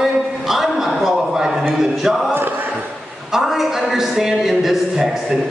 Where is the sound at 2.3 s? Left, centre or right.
Right.